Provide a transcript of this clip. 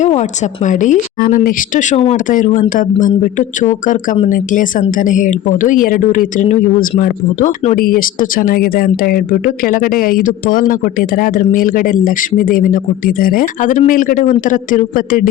WhatsApp ಮಾಡಿ. ನಾನು next show ಮಾಡ್ತಾ ಇರುವಂತದ್ದು ಬಂದ್ಬಿಟ್ಟು choker come necklace ಅಂತಾನೆ ಹೇಳ್ಬೋದು. ಎರಡು ರೀತಿನೂ ಯೂಸ್ ಮಾಡಬಹುದು. ನೋಡಿ, ಎಷ್ಟು ಚೆನ್ನಾಗಿದೆ ಅಂತ ಹೇಳ್ಬಿಟ್ಟು. ಕೆಳಗಡೆ ಐದು ಪರ್ಲ್ ನ ಕೊಟ್ಟಿದ್ದಾರೆ. ಅದ್ರ ಮೇಲ್ಗಡೆ ಲಕ್ಷ್ಮೀ ದೇವಿನ ಕೊಟ್ಟಿದ್ದಾರೆ. ಅದ್ರ ಮೇಲ್ಗಡೆ ಒಂಥರ ತಿರುಪತಿ.